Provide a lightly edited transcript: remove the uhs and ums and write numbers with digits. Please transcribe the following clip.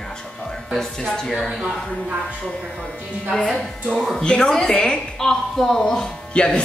Natural color. It's just your not her natural hair color. Gigi, that's adorable. You don't think? Awful. Yeah, this